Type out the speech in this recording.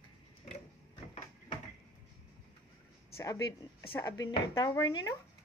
Sa Abiner Tower ni, no?